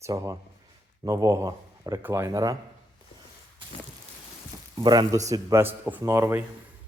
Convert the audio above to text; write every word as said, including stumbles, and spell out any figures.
Цього нового реклайнера бренду Seatbest of Norway.